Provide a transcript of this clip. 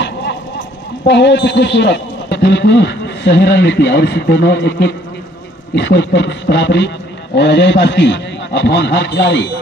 बहुत खूबसूरत, बिल्कुल सही रणनीति। और इस दोनों एक एक स्कोर पर बराबरी। और अजय बास्की अब होनहार खिलाड़ी।